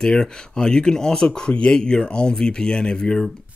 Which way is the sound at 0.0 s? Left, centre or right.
Left.